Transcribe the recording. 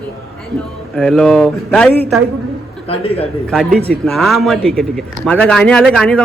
Hello ताई, ताई कुठली? काडीचीच ना? हा, मग ठीक आहे, ठीक आहे. माझा गाणी आले, गाणी.